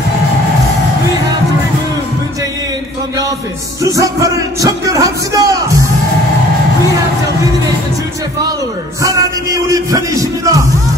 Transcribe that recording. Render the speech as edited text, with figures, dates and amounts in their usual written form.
We have to remove Moon Jae-in from the office. 주사파를 척결합시다. We have to eliminate the Juche followers. 하나님이 우리 편이십니다.